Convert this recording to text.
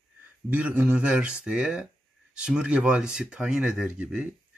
Bir üniversiteye sömürge Valisi tayin eder gibi.